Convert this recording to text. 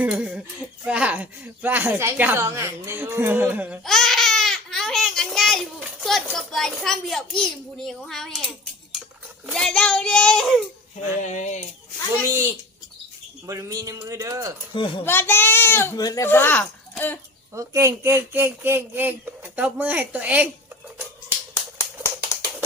ป้า ป้า ใช้มีสองอันหนึ่ง อ้า ห้าวแฮงอันใหญ่ผู้ สดกับไปคำเดียวอิ่มผู้นี้ของห้าวแฮง อย่าเดาดิ เฮ้ย บ่มี บ่ได้มีในมือเด้อ เบิดแล้ว เบิดแล้วบ่ เออ โอ้ เก่ง เก่ง เก่ง เก่ง เก่ง ตบมือให้ตัวเอง